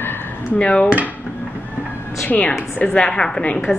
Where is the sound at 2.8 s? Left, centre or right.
Centre.